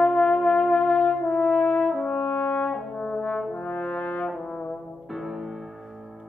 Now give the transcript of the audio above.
(no speech)